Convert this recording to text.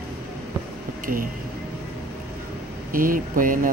Ok. Y pueden.